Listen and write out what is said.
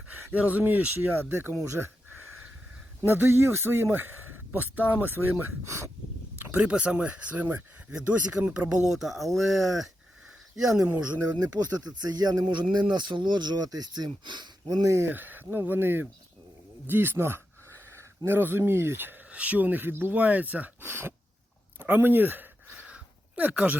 Я розумію, що я декому вже надоїв своїми постами, своїми приписами, своїми відосиками про болота, але я не можу не постити це, я не можу не насолоджуватись цим. Вони дійсно не розуміють, що у них відбувається. А мені, як каже,